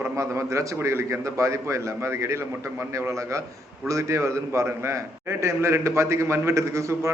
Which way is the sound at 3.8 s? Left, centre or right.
Right.